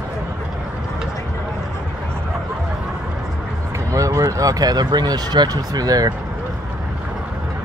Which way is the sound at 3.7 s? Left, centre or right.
Right.